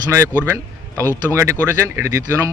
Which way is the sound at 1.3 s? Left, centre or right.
Centre.